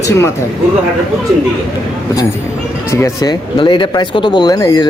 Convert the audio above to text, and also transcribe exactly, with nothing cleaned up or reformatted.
পশ্চিম মাথায়। গরুর হাটের পশ্চিম দিকে। ঠিক আছে, তাহলে এটা প্রাইস কত বললেন এই যে?